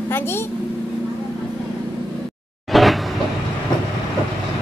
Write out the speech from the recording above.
ہاں جی۔